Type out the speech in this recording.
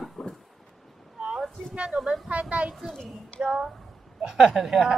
好，今天我们拍到一只鲤鱼哦。